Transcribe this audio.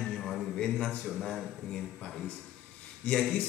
A nivel nacional en el país. Y aquí